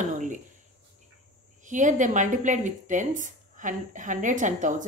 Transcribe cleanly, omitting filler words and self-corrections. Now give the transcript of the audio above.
Only. Here they multiplied with tens, hundreds and thousands.